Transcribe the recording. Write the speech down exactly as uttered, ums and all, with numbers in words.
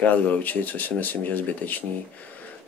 Vyloučit, což si myslím, že je zbytečný.